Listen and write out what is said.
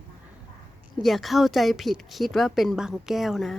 อย่าเข้าใจผิดคิดว่าเป็นบางแก้วนะ